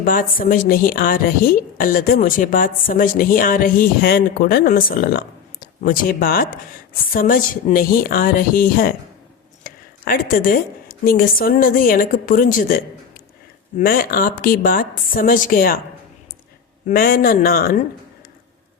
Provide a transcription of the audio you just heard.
बात समझ नहीं आ रही அல்லது मुझे बात समझ नहीं आ रही हैன்னு கூட நம்ம சொல்லலாம். मुझे बात समझ नहीं आ रही है. அடுத்தது, நீங்கள் சொன்னது எனக்கு புரிஞ்சுது. मैं आपकी बात समझ गया. மேன நான்.